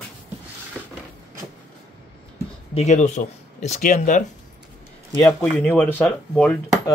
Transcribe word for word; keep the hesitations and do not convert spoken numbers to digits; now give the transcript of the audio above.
देखिए दोस्तों, इसके अंदर ये आपको यूनिवर्सल बॉल।